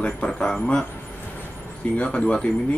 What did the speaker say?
Leg pertama, sehingga kedua tim ini